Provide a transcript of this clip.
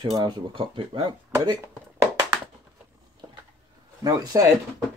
Two halves of a cockpit round. Ready? Now it said